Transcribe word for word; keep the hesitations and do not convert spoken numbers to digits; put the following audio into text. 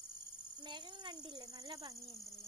മേഘം കണ്ടില്ലേ, നല്ല ഭംഗിയുണ്ടല്ലേ.